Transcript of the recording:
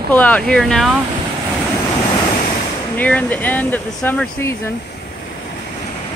People out here now, nearing the end of the summer season.